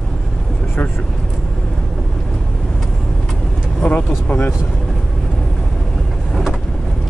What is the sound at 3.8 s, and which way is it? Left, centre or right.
Vehicle, left.